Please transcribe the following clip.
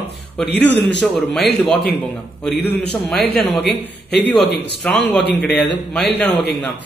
ஒரு 20 நிமிஷம் ஒரு மைல்டு வாக்கிங் போங்க. ஒரு 20 நிமிஷம் மைல்டான walking, heavy walking, strong walking கிடையாது, மைல்டான வாக்கிங் தான்.